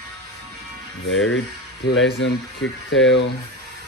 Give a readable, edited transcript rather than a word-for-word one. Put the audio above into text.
Very pleasant kicktail.